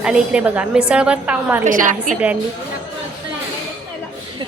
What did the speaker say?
आणि इकडे बघा, मिसळवर ताव मारलेला आहे सगळ्यांनी.